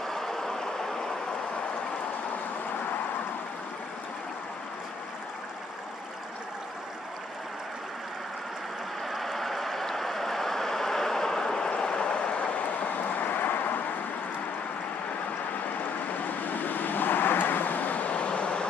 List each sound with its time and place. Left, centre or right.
0.0 s vehicle: centre
9.1 s a sound: centre
9.8 s vehicle: centre; by 12.6 s left
12.8 s vehicle: left
15.8 s vehicle: left
18.1 s vehicle: left